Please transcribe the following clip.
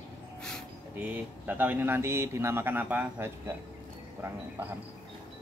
Jadi tidak tahu ini nanti dinamakan apa, saya juga kurang paham.